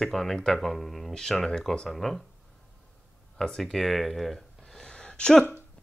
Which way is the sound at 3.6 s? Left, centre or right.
Centre.